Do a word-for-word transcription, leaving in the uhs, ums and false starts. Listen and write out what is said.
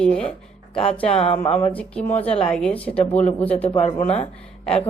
কাঁচা আম আমার যে কি মজা লাগে সেটা বলে বোঝাতে পারবো না। এখন।